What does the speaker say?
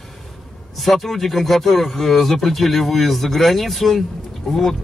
Сотрудникам которых запретили выезд за границу. Вот.